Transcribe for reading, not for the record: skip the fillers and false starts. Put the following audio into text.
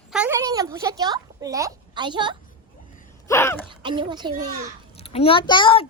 선생님 보셨죠? 원래? 아셔? 안녕하세요. 안녕하세요.